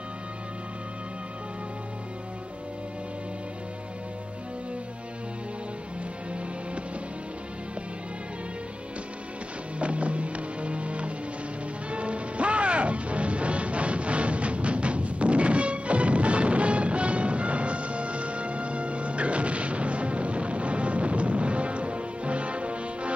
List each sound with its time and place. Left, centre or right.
9.8 s music: right